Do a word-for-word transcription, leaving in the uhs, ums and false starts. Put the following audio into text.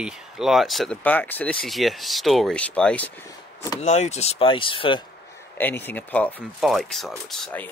Lights at the back, so this is your storage space. Loads of space for anything apart from bikes, I would say.